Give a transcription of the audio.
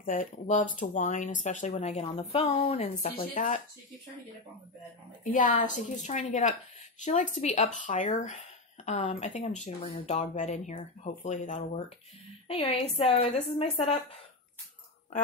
That loves to whine, especially when I get on the phone and stuff like that. She keeps trying to get up on the bed. I'm like, yeah, she keeps trying to get up. She likes to be up higher. I think I'm just going to bring her dog bed in here. Hopefully that'll work. Anyway, so this is my setup. I